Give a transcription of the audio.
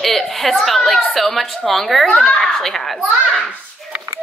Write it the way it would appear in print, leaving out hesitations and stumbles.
It has felt like so much longer than it actually has been.